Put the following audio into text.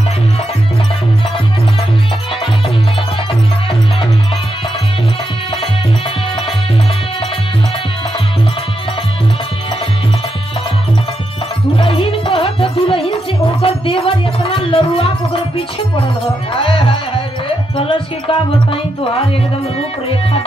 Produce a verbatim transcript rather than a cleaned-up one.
दुल्हन कहत दुल्हन से ओकर देवर इतना लरुआ के ओकरे पीछे पड़ल ह। हाय हाय हाय रे। कलश के का बताई तोहार एकदम रूप रेखा।